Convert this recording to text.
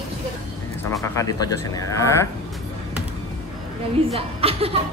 Sama kakak ditojosin ya. Nggak bisa.